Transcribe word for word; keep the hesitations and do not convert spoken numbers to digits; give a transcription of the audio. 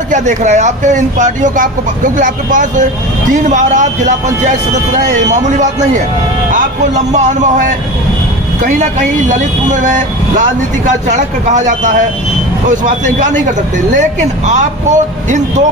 क्या देख रहा है आपके इन पार्टियों का आपको, क्योंकि आपके पास तीन बार आप जिला पंचायत सदस्य रहे, मामूली बात नहीं है, आपको लंबा अनुभव है। कहीं ना कहीं ललितपुर में राजनीति का चाणक्य कहा जाता है, तो इस बात से इनकार नहीं कर सकते। लेकिन आपको इन दो।